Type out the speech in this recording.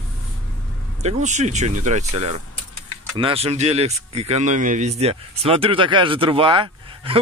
Да глуши, что, не трать соляру. В нашем деле экономия везде. Смотрю, такая же труба.